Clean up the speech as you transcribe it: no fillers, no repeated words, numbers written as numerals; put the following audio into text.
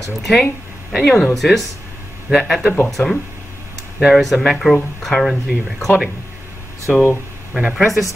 OK, and you'll notice that at the bottom there is a macro currently recording. So when I press this